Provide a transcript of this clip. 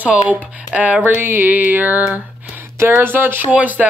Hope every year. There's a choice that